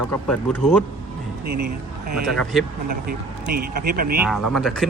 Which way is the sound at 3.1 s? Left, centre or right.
Right.